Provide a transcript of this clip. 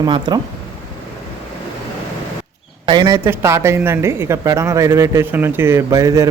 మాత్రం. ట్రైన్ అయితే స్టార్ట్ అయిందండి. ఇక పెడన రైల్వే స్టేషన్ నుంచి బయలుదేరి.